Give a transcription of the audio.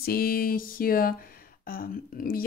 Sehe hier.